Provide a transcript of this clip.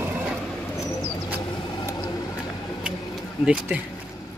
देखते हैं।